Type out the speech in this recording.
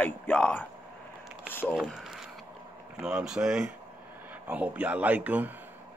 Y'all. So, you know what I'm saying? I hope y'all like them.